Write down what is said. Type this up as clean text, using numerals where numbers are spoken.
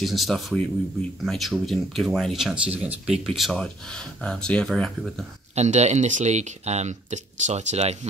And stuff, we made sure we didn't give away any chances against a big, big side. So yeah, very happy with them. And in this league, the side today,